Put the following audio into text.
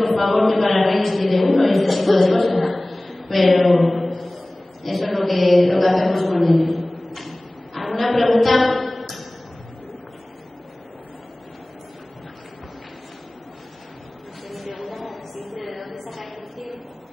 Por favor, que para Reyes quede uno y este tipo de cosas. Pero eso es lo que hacemos con ellos. ¿Alguna pregunta? Mi pregunta es siempre, ¿de dónde sacáis el tiempo?